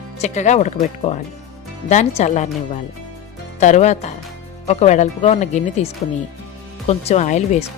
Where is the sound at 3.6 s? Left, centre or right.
Left.